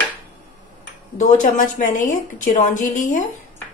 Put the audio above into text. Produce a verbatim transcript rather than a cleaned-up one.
दो चम्मच मैंने ये चिरौंजी ली है।